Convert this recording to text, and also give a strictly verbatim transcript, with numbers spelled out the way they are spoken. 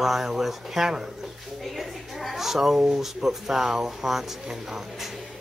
With hammers. Souls but foul, haunt and aunt.